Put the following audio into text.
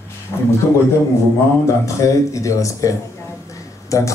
Le Mutombo est un mouvement d'entraide et de respect.